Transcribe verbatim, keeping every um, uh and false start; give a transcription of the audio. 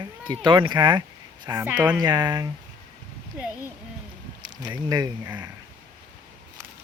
กี่ต้นคะสามต้นยัง เหลืออีกหนึ่ง เหลืออีกหนึ่งอ่า